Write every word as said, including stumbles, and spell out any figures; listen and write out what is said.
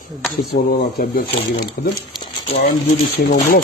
Support تاع بيركا جينا مقدم، وعنده les silentblocs.